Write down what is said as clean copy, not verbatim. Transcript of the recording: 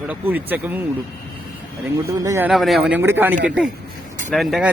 ഇവിടെ കുഴിച്ചൊക്കെ മൂടും. അവനെയും കൂടി പിന്നെ ഞാൻ അവനെയും കൂടി കാണിക്കട്ടെ. അല്ല എന്റെ.